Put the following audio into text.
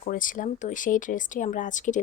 করেছিলাম। তো সেই ড্রেসটি আমরা আজকে।